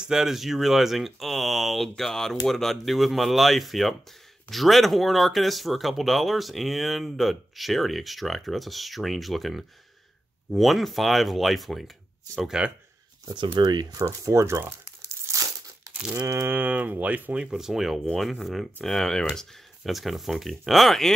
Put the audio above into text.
That is you realizing, oh God, what did I do with my life? Yep. Dreadhorn Arcanist for a couple dollars, and a Charity Extractor. That's a strange looking 1/5 lifelink. Okay. That's a very, for a 4-drop. Lifelink, but it's only a 1. Right? Yeah, anyways, that's kind of funky. All right,